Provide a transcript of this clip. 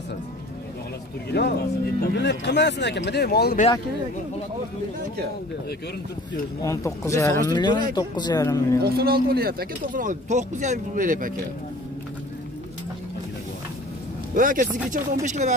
Yo'q, turgulik qilmasin aka. Bunday molni bu yoqqa aka. Ko'rinib turibdi o'zi. 19,5 million, 9,5 million. 96 bo'lyapti aka, 96. 9,5 pul beryapti aka. Voy aka, sizga necha 15 kilo.